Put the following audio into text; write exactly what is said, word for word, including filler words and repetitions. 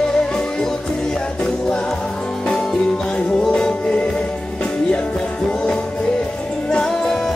O te Atua i mai hoe ia tatou.